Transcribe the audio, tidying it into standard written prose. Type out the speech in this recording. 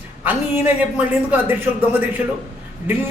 అన్నీ ఈయన చెప్పి మళ్ళీ ఎందుకు అధ్యక్షులు దొంగ దీక్షలు? ఢిల్లీ.